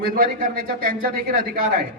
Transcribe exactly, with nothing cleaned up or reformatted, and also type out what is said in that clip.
उमेदवारी करण्याचा त्यांचा देखील अधिकार आहे.